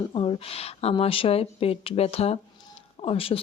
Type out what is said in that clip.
ওর আমাশয়, পেট ব্যথা, অসুস্থ।